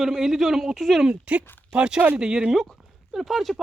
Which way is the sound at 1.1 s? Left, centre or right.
Right.